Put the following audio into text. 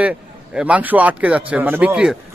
মাংস আটকে যাচ্ছে, মানে বিক্রি।